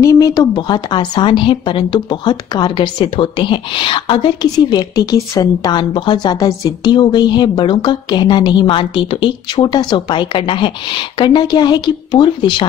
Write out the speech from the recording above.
में तो बहुत आसान है परंतु बहुत कारगर सिद्ध होते हैं। अगर किसी व्यक्ति की संतान बहुत ज़्यादा ज़िद्दी हो गई है, बड़ों का कहना नहीं मानती, तो एक छोटा सा उपाय करना है। करना क्या है कि पूर्व दिशा